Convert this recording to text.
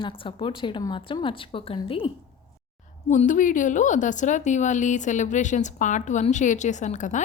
నాకు సపోర్ట్ చేయడం మాత్రం మర్చిపోకండి. ముందు వీడియోలో Dasara Diwali celebrations part 1 share చేశాను కదా.